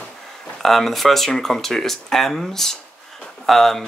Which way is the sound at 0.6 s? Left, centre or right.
Centre.